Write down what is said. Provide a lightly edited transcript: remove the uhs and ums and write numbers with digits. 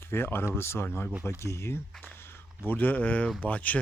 Ve arabası var Noel Baba geyiği. Burada bahçe.